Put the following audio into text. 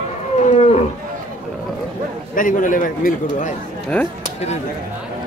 গাড়ি করে মিল করবো। হ্যাঁ।